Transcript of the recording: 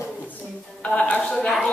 Actually, that